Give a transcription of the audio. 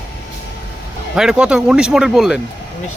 ভাই, এটা কত? 19 মডেল বললেন? 19।